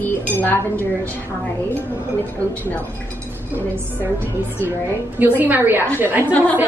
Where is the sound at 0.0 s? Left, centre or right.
Left.